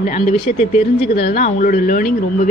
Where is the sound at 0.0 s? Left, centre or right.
Left.